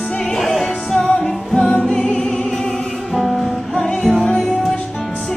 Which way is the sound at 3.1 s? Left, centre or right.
Centre.